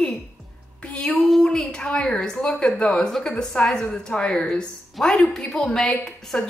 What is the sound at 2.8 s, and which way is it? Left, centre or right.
A woman's voice, centre.